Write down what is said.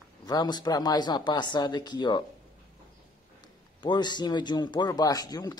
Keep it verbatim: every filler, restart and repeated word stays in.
Vamos para mais uma passada aqui, ó. Por cima de um, por baixo de um.